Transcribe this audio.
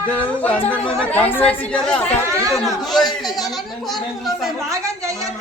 అందరి కన్ను పెట్టి జరా. ఇక ముగ్గురు. మేము ఆగం.